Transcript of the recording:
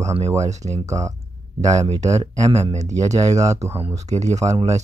हमें wire sling का diameter mm में दिया जाएगा तो हम उसके लिए फार्मूला।